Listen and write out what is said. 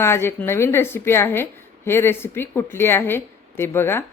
आज एक नवीन रेसिपी आहे. हे रेसिपी कुठली आहे ते बघा.